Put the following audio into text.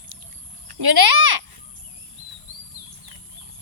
อยู่นี่